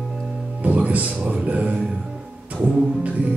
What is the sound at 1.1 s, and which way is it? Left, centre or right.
Music, right.